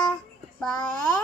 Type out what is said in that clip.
Bye.